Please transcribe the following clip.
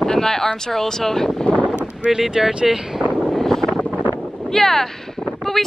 And my arms are also really dirty. Yeah, but we